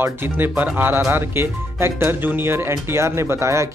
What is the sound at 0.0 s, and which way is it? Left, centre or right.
Speech, right.